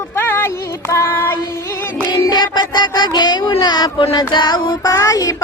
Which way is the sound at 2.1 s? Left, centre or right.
Left.